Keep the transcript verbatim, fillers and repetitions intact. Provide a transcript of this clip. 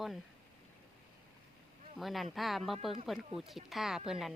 น เมื่อนั้นพามาเบิ่งเพิ่นขูดขีดท่าเพิ่นนั่น.